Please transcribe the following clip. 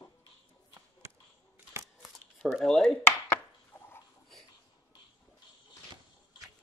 For LA.